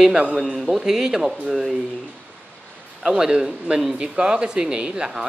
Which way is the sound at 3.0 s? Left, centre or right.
Centre.